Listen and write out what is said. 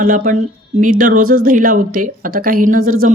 मला पण मी दररोजच दही लावते. आता काहींना जर.